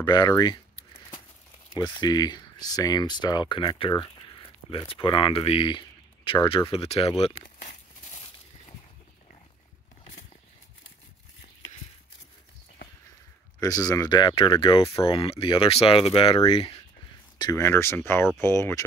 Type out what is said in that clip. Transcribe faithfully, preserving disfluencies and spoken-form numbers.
Battery with the same style connector that's put onto the charger for the tablet. This is an adapter to go from the other side of the battery to Anderson Powerpole, which